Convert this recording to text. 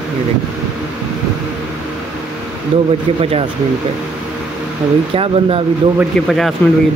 ये देखो 2:50 पे। अभी क्या बंदा अभी 2:50 पे।